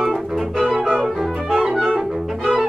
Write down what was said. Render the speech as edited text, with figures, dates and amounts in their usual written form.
(no speech)